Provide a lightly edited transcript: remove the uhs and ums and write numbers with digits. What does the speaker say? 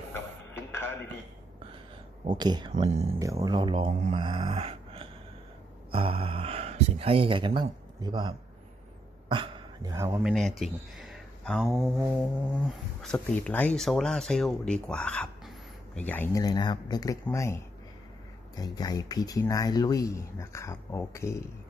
กับสินค้าดี โอเค มันเดี๋ยวเราลองมา สินค้าใหญ่ๆกันบ้างดีป่ะครับ อ่ะ เดี๋ยวหาว่าไม่แน่จริง เอา street light โซลาเซลล์ดีกว่าครับ ใหญ่ๆอย่างนี้เลยนะครับ เล็กๆไม่ ใหญ่ๆ PT9 ลุยนะครับ โอเค